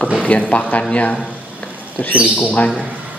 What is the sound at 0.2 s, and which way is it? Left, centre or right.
Speech, left.